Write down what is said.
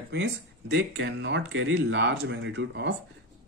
That means they cannot carry large magnitude of.